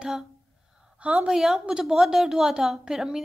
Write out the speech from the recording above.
था। हाँ भैया, मुझे बहुत दर्द हुआ था। फिर अम्मी।